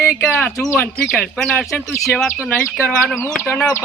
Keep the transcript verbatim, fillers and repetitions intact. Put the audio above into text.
કે તું અંથી કલ્પના આવશે ને તું સેવા તો નહીં જ કરવાનો. હું તને.